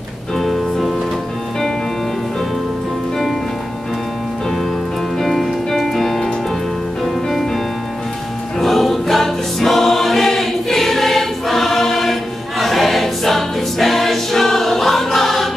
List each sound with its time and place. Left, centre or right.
0.4 s music: centre
5.2 s music: centre
8.5 s choir: centre